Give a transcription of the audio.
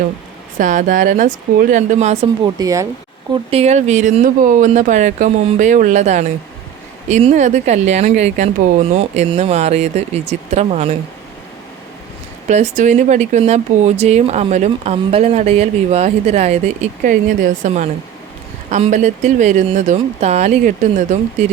സാധാരണ സ്കൂൾ 2 മാസം പൂട്ടിയാൽ കുട്ടികൾ വിരുന്നു പോവുന്ന പഴക്കം മുമ്പേ ഉള്ളതാണ്. ഇന്ന് അത് കല്യാണം കഴിക്കാൻ പോവുന്നു എന്ന് മാറിയത് വിചിത്രമാണ്. പ്ലസ് ടുവിന് പഠിക്കുന്ന പൂജയും അമലും അമ്പലനടയിൽ വിവാഹിതരായത് ഇക്കഴിഞ്ഞ ദിവസമാണ്. അമ്പലത്തിൽ വരുന്നതും താലി കെട്ടുന്നതും.